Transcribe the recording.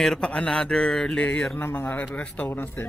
Meron pa another layer ng mga restaurants din.